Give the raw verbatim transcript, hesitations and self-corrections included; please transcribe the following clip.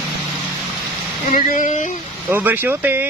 Overshooting.